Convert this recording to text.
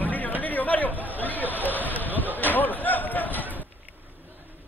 Mario, Mario.